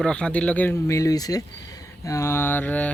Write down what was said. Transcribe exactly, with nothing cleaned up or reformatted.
বরাক নদীর লগে মিল হইছে। আর।